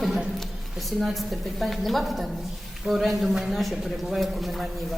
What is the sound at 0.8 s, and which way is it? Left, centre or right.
Speech, centre.